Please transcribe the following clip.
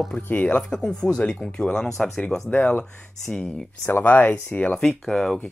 Porque ela fica confusa ali com o Kyo, ela não sabe se ele gosta dela, se ela vai, se ela fica, o que.